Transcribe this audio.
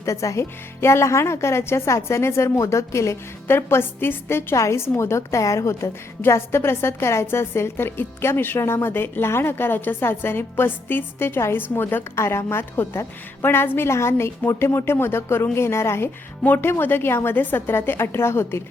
आहे. या लहान आकाराच्या साच्याने जर मोदक केले तर 35 ते 40 मोदक तयार होतात. जास्त प्रसाद करायचा असेल तर इतक्या मिश्रणामध्ये लहान आकाराच्या साच्याने 35 ते 40 मोदक आरामात होतात. पण आज मी लहान नाही, मोठे मोठे मोदक करून घेणार आहे. मोठे मोदक यामध्ये 17 ते 18 होतील.